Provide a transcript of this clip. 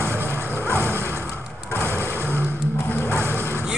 You